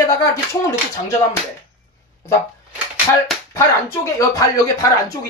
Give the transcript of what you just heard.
에다가 이렇게 총을 넣고 장전하면 돼. 그래서 발 안쪽에, 여기 발 안쪽.